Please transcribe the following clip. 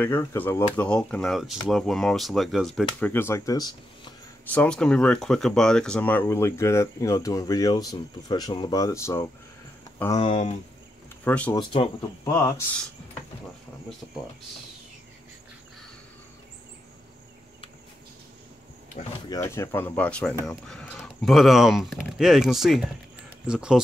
Figure, because I love the Hulk and I just love when Marvel Select does big figures like this. So I'm just gonna be very quick about it because I'm not really good at, you know, doing videos and professional about it. So first of all, let's start with the box. Where's the box? I forget, I can't find the box right now. But yeah, you can see there's a close